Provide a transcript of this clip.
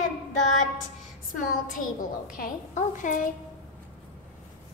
That small table, okay? Okay.